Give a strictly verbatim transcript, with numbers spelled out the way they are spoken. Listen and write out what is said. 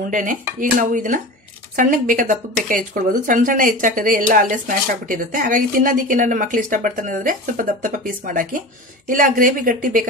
ಉಂಡೆನೆ. ಈಗ ನಾವು ಇದನ್ನ ಸಣ್ಣಕ್ಕೆ ಬೇಕಾ ದಪ್ಪಕ್ಕೆ ಬೇಕಾ ಹೆಚ್ಕೊಳ್ಬೋದು. ಸಣ್ಣ ಸಣ್ಣ ಹೆಚ್ಚಾಕಿದ್ರೆ ಎಲ್ಲ ಅಲ್ಲೇ ಸ್ಮ್ಯಾಶ್ ಆಗ್ಬಿಟ್ಟಿರುತ್ತೆ. ಹಾಗಾಗಿ ತಿನ್ನೋದಕ್ಕೆ ಏನಾದ್ರು ಮಕ್ಳು ಇಷ್ಟಪಡ್ತಾನೆ ಅಂದ್ರೆ ಸ್ವಲ್ಪ ದಪ್ಪ ದಪ್ಪ ಪೀಸ್ ಮಾಡಾಕಿ, ಇಲ್ಲ ಗ್ರೇವಿ ಗಟ್ಟಿ ಬೇಕಾ.